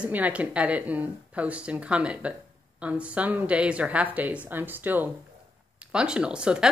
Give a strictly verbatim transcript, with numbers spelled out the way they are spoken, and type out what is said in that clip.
Doesn't mean I can edit and post and comment, but on some days or half days, I'm still functional. So that's